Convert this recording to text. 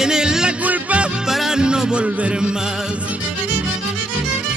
Tiene la culpa para no volver más.